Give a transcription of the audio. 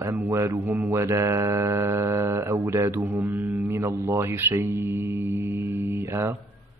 أموالهم ولا أولادهم من الله شيئا.